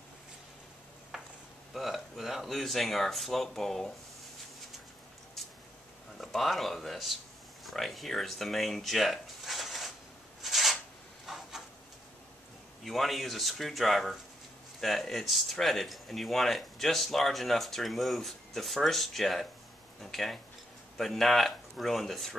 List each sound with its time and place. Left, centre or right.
1.1 s a sound: centre
1.7 s speech: centre
6.1 s speech: centre
10.4 s a sound: centre
11.2 s printer: centre
12.8 s speech: centre